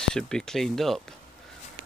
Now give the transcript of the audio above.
Should be cleaned up.